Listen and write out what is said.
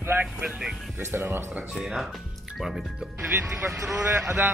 Questa è la nostra cena. Buon appetito. Le 24 ore ad.